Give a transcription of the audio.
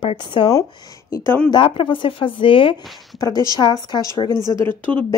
Partição. Então, dá pra você fazer, pra deixar as caixas organizadoras tudo bem.